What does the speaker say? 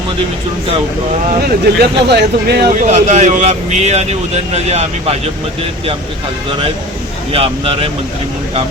मध्ये विचारून काय उपयोग? नाही, जिल्ह्यातलाच आहे तुम्ही. होईल आता हे बघा, मी आणि उदयनराजे आम्ही भाजपमध्ये, ते आमचे खासदार आहेत, मी आमदार आहे, मंत्री म्हणून काम.